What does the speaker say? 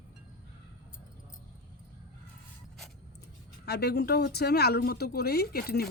আর বেগুনটাও হচ্ছে আমি আলুর মতো করেই কেটে নিব।